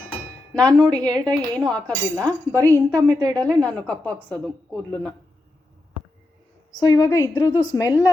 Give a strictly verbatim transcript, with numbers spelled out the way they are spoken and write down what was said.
ನಾನು ನೋಡಿ hair dye ಏನೂ ಹಾಕೋದಿಲ್ಲ, ಬರೀ ಇಂಥ ಮೆಥಡಲ್ಲೇ ನಾನು ಕಪ್ಪಾಕ್ಸೋದು ಕೂದಲನ್ನ. ಸೊ ಇವಾಗ ಇದ್ರದ್ದು ಸ್ಮೆಲ್.